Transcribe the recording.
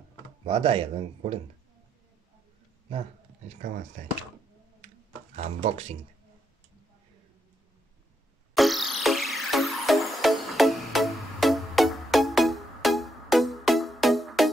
Va da el în curând. Da, deci cam asta e. Unboxing.